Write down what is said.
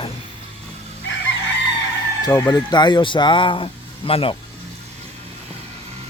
So balik tayo sa manok.